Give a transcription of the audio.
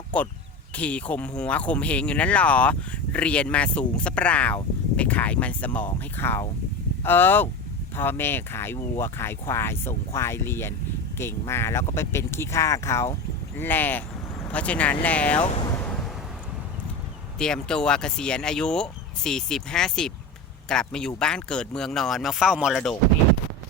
กดขี่ข่มหัวข่มเหงอยู่นั้นหรอ เรียนมาสูงซะเปล่า ไปขายมันสมองให้เขา เออพ่อแม่ขายวัวขายควายส่งควายเรียน เก่งมาแล้วก็ไปเป็นขี้ข้าเขาแหละ เพราะฉะนั้นแล้ว เตรียมตัวเกษียณอายุ 40-50 กลับมาอยู่บ้านเกิดเมืองนอนมาเฝ้ามรดกนี่